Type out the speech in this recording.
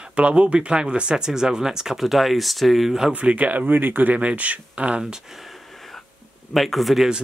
But I will be playing with the settings over the next couple of days to hopefully get a really good image and make videos.